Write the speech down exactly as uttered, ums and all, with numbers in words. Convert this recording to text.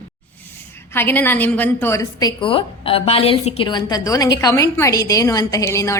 ಹಾಗೇನೆ ನಾನು ನಿಮ್ಗೊಂದು ತೋರಿಸ್ಬೇಕು, ಆ, ಬಾಲಿಯಲ್ಲಿ ಸಿಕ್ಕಿರುವಂಥದ್ದು. ನನಗೆ ಕಮೆಂಟ್ ಮಾಡಿ ಇದೇನು ಅಂತ ಹೇಳಿ. ನೋಡಿ.